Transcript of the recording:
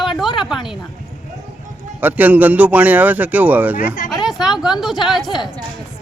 આવા ડોરા પાણીના. અત્યંત ગંદુ પાણી આવે છે, કેવું આવે છે? અરે, સાવ ગંદુ જ આવે છે.